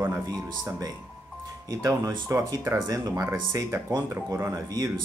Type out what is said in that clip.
Coronavírus também. Então, não estou aqui trazendo uma receita contra o coronavírus.